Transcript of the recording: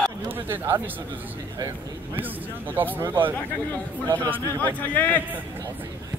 Jubelt den an, ich so, das ist, ey, Mist. Dann gab's Nullball. Dann haben wir das Spiel gewonnen.